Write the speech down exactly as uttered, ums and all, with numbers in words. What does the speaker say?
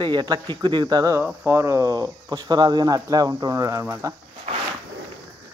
ఎట్లా kick దిగుతుందో power Pushparaju కానీ అట్లా ఉంటున్నాడు అనమాట.